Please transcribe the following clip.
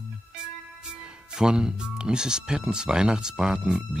Von Mrs. Pattons Weihnachtsbraten.